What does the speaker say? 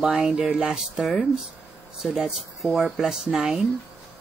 Combine their last terms. So that's 4 plus 9.